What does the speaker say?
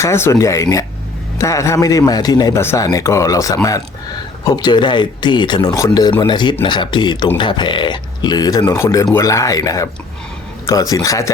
ค้าส่วนใหญ่เนี่ย ถ้าไม่ได้มาที่ไนท์บาซ่าเนี่ยก็เราสามารถ พบเจอได้ที่ถนนคนเดินวันอาทิตย์นะครับ ที่ตรงท่าแพหรือถนนคนเดินวัวลายนะครับ ก็สินค้า